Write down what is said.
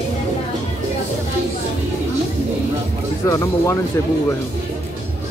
This is number one in Cebu right here.